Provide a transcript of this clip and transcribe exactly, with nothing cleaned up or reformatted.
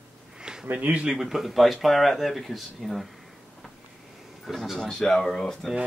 I mean, usually we put the bass player out there because, you know. Because he doesn't shower often.